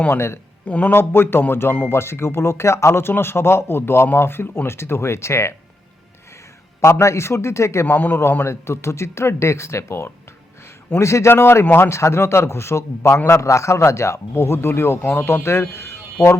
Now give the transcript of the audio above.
রহমানের ৮৯তম জন্মবার্ষিকী উপলক্ষে আলোচনা সভা ও দোয়া মাহফিল অনুষ্ঠিত হয়েছে। পাবনা ঈশ্বরদী থেকে মামুনুর রহমানের তথ্যচিত্রের ডেস্ক রিপোর্ট। ১৯শে জানুয়ারি মহান স্বাধীনতার ঘোষক, বাংলার রাখাল রাজা, বহুদলীয় গণতন্ত্রের পর্ব।